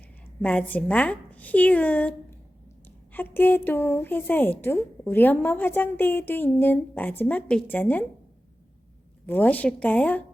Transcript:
마지막 히읗. 학교에도 회사에도 우리 엄마 화장대에도 있는 마지막 글자는 무엇일까요?